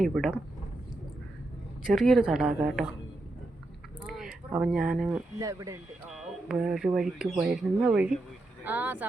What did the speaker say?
ഇവിടം ചെറിയൊരു തടാകം കേട്ടോ. അപ്പം ഞാൻ വേറൊരു വഴിക്ക് വരുന്ന വഴി.